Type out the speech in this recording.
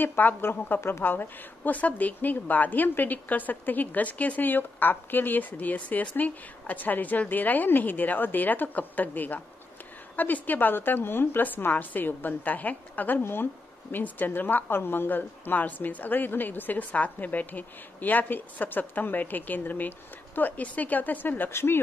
पाप ग्रहों का प्रभाव है, वो सब देखने के बाद ही हम प्रेडिक्ट कर सकते हैं कि गजकेसरी योग आपके लिए सीरियसली अच्छा रिजल्ट दे रहा है या नहीं दे रहा, और दे रहा तो कब तक देगा। अब इसके बाद होता है मून प्लस मार्स से योग बनता है। अगर मून मीन्स चंद्रमा और मंगल मार्स मीन्स, अगर ये दोनों एक दूसरे के साथ में बैठे या फिर सब सप्तम बैठे केंद्र में, तो इससे क्या होता है, इसमें लक्ष्मी।